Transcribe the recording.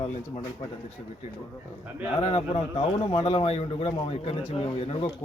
నుంచి మండల పార్టీ అధ్యక్షుడు పెట్టిండు. నారాయణపురం టౌన్ మండలం అయి ఉండి కూడా మేము ఇక్కడి నుంచి మేము ఎన్నడూ.